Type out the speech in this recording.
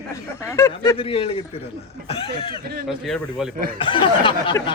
ನನ್ನ ಎದುರಿಗೆ ಹೇಳಿರ್ತೀರಲ್ಲ. ಫಸ್ಟ್ ಹೇಳ್ಬಿಡಿ ಬೋಲಿ.